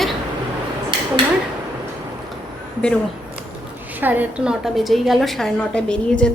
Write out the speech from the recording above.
তোমার বেরোবো 8:30, 9টা বেজেই গেল, 9:30 বেরিয়ে যেতে।